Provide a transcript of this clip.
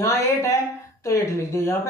यहाँ 8 है तो 8 लिख दिया, यहाँ पे।